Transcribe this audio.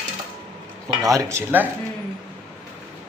கொஞ்சம் ஆறிடுச்சு இல்லை? ம்.